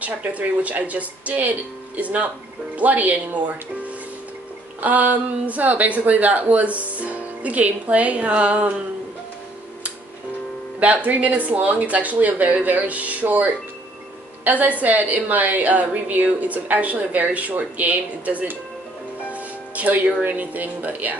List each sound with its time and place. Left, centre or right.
0.0 s a woman's voice: right
4.8 s a woman's voice: right
10.8 s a woman's voice: right
19.3 s music: right
20.2 s a woman's voice: right